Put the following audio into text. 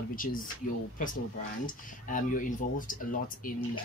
Which is your personal brand. You're involved a lot in